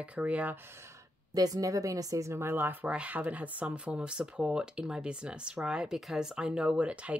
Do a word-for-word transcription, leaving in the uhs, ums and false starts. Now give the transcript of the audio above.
Career. There's never been a season of my life where I haven't had some form of support in my business, right? Because I know what it takes.